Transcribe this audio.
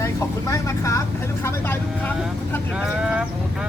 ขอบคุณมากนะครับ ให้ลูกค้าบ๊ายบายลูกค้าท่านอื่นได้เลยครับ ครับ